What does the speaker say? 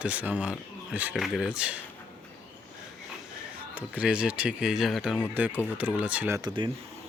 আমার রিস্কার গ্যারেজ। তো গ্যারেজের ঠিক এই জায়গাটার মধ্যে কবুতরগুলো ছিল এতদিন।